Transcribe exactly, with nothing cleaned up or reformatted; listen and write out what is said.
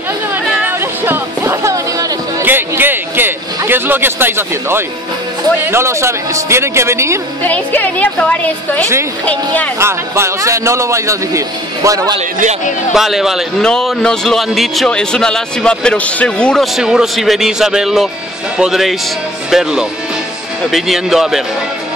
Heu de venir a veure això. Heu de venir a veure això. ¿Qué, qué, qué? ¿Qué es lo que estáis haciendo hoy? No lo sabéis. ¿Tienen que venir? Tenéis que venir a probar esto, ¿eh? ¿Sí? Genial. Ah, vale, o sea, no lo vais a decir. Bueno, vale, ya, vale, vale. No nos lo han dicho, es una lástima, pero seguro, seguro si venís a verlo, podréis verlo. Viniendo a verlo.